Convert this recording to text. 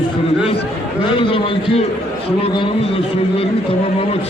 Göstereceğiz. Ve her zamanki sloganımızla sözlerimi tamamlamak.